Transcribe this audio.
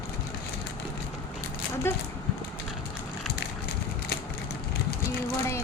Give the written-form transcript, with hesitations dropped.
వద్దు. ఇవి కూడా.